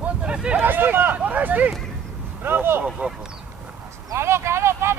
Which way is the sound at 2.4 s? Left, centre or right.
Right.